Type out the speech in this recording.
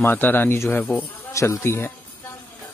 माता रानी जो है वो चलती है।